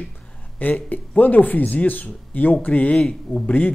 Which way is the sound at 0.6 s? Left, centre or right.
Left.